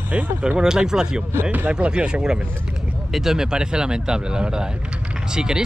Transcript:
¿Eh? Pero bueno, es la inflación, ¿eh? La inflación seguramente. Entonces me parece lamentable, la verdad, ¿eh? Si queréis.